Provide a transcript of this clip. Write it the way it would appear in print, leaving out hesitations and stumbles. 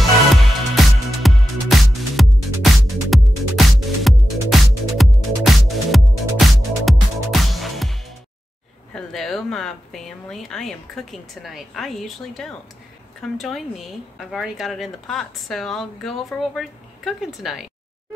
Hello, Mob family. I am cooking tonight. I usually don't. Come join me. I've already got it in the pot, so I'll go over what we're cooking tonight.